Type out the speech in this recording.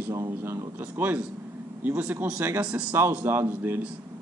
usando outras coisas, e você consegue acessar os dados deles.